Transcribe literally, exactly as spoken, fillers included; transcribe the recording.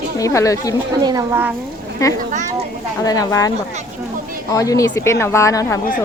มีพะเลอกิน อันนี้น้ำหวาน ฮะ อะไรน้ำหวานบอก อ๋ออยู่นี่สิเป็นน้ำหวานเนาะท่านผู้ชม.